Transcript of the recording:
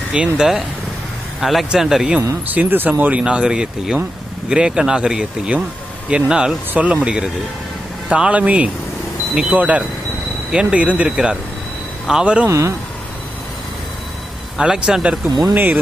இந்த அலெக்சாண்டரையும் சிந்து சமவெளி நாகரிகத்தையும் கிரேக்க நாகரிகத்தையும் என்னால் சொல்ல முடிகிறது. தாலமி நிக்கோடர் என்று இருந்திருக்கிறார். அவரும் அலெக்சாண்டருக்கு முன்னே.